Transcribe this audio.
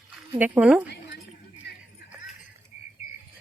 দেখ মনু।